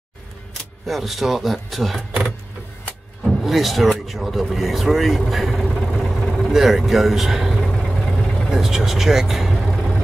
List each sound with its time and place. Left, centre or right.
0.8 s speech: centre
3.3 s speech: centre
5.9 s vehicle: centre
7.6 s vehicle: centre
8.5 s speech: centre